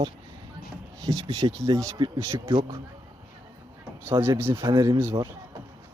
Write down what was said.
Hiçbir şekilde hiçbir ışık yok. Sadece bizim fenerimiz var.